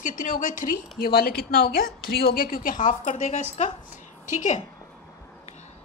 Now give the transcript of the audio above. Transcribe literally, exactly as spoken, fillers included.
कितने हो गए? थ्री। ये वाले कितना हो गया? थ्री हो गया, क्योंकि हाफ कर देगा इसका, ठीक है।